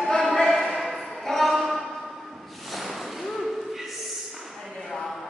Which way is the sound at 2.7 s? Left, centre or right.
Centre.